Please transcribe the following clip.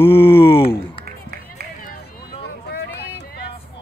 Ooh.